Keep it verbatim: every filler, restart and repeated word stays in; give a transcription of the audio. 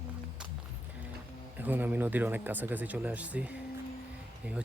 এখন আমি নদীর অনেক কাছাকাছি চলে আসছি। এই।